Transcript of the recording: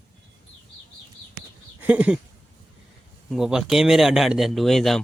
Gopal કેમેરે અડાડ દે ડોએ જામ.